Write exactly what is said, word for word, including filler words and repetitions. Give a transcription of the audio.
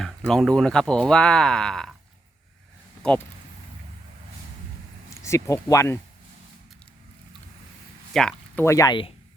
ลองดูนะครับผมว่า กบ สิบหก วัน จะตัวใหญ่